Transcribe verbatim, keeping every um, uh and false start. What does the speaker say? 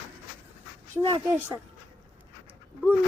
Şimdi arkadaşlar. Bu.